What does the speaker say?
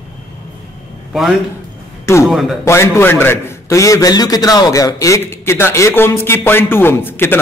0.200। तो ये वैल्यू कितना हो गया, एक कितना, 1 ओम्स की 0.2 ओम्स कितना?